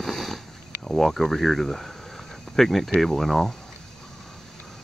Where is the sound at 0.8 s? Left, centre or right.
Centre.